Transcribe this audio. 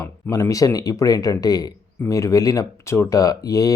మన మిషన్ ఇప్పుడు ఏంటంటే మీరు వెళ్ళిన చోట ఏ